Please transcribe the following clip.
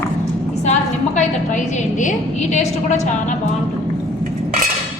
ఈసారి నిమ్మకాయతో ట్రై చేయండి, ఈ టేస్ట్ కూడా చాలా బాగుంటుంది.